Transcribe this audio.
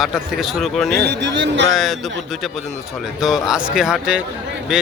8টার থেকে শুরু করে নিয়ে প্রায় দুপুর 2টা পর্যন্ত চলে। তো আজকে হাটে বেশ।